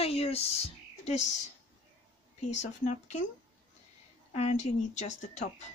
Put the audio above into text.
I use this piece of napkin, and you need just the top.